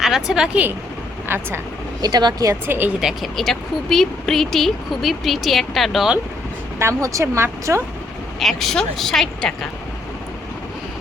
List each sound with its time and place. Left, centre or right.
0.0 s speech: centre
1.3 s speech: right
2.0 s speech: right
2.6 s speech: right
3.0 s speech: centre
3.3 s speech: centre
6.7 s speech: right
8.4 s speech: centre